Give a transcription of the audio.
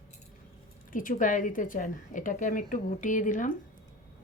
কিছু গায়ে দিতে চায় না। এটাকে আমি একটু গুটিয়ে দিলাম।